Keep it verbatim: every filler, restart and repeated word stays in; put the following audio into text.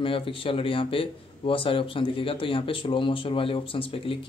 Megapixel और यहाँ पे बहुत सारे ऑप्शन दिखेगा। तो यहाँ पे स्लो मोशन वाले ऑप्शन पे क्लिक।